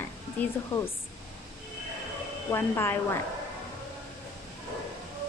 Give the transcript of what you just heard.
These holes one by one.